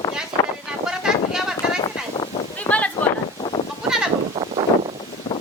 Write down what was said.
ती अशी करीना परत असं व्यवहार करायचं नाही. तुम्ही मलाच बोला. मग कुणाला बोलू?